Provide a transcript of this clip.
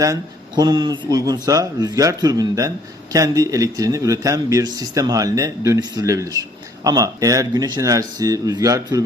Konumunuz uygunsa rüzgar türbininden kendi elektriğini üreten bir sistem haline dönüştürülebilir. Ama eğer güneş enerjisi rüzgar türbini